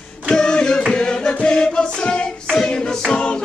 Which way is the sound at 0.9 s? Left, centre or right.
Centre.